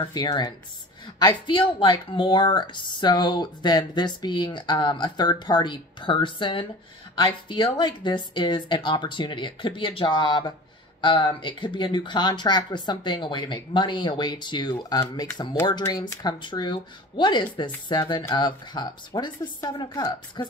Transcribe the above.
Interference. I feel like more so than this being a third-party person, I feel like this is an opportunity. It could be a job. It could be a new contract with something, a way to make money, a way to make some more dreams come true. What is this Seven of Cups? What is this Seven of Cups? Because